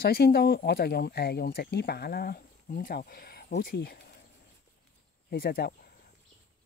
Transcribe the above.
水仙刀我就用直呢把啦，咁就好似其實就。